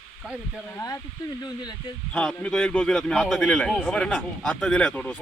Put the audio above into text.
काय रे त्याला? हा, ते तुम्ही लिहून दिलं ते. हा, तुम्ही तो एक डोस दिला, तुम्ही आता दिलेला आहे, बरोबर आहे ना? आता दिलाय तो डोस.